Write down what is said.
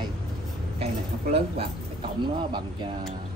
Cây này không có lớn bằng cái cộng nó bằng.